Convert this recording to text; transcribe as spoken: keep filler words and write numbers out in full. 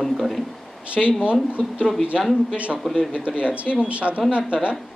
করেন। সেই মন ক্ষুদ্র বীজাণুরূপে সকলের ভেতরে আছে এবং সাধনার দ্বারা।